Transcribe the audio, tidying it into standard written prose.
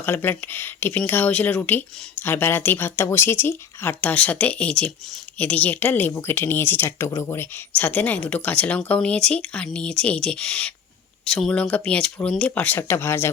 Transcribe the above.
সকালবেলা টিফিন খাওয়া হয়েছিল রুটি, আর বেলাতেই ভাতটা বসিয়েছি। আর তার সাথে এই যে এদিকে একটা লেবু কেটে নিয়েছি চার টুকরো করে, সাথে না দুটো কাঁচা লঙ্কাও নিয়েছি, আর নিয়েছি এই যে শুকনো লঙ্কা পেঁয়াজ ফোড়ন দিয়ে পাট শাকটা ভাজা।